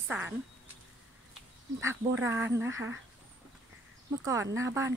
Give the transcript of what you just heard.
สาร เป็นผักโบราณนะคะ เมื่อก่อนหน้าบ้าน